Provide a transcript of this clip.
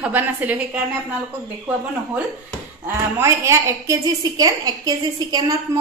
ভবা নাছিলোঁ, সেইকাৰণে আপোনালোকক দেখুৱাব নহ'ল। মই এয়া 1 KG chicken, 1 KG চিকেনত।